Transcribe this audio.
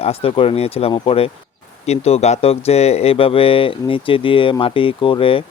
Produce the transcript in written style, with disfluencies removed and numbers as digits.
আস্তর করে নিয়েছিলাম উপরে। কিন্তু ঘাতক যে এইভাবে নিচে দিয়ে মাটি করে।